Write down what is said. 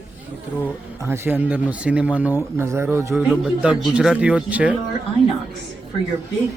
મિત્રો, આ છે અંદરનો સિનેમાનો નજારો, જોઈ લો, બધા ગુજરાતીઓ જ છે. PVR Inox for your big.